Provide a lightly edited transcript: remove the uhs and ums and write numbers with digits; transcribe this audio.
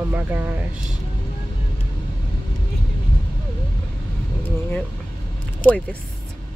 Oh my gosh. Yep. Jueves.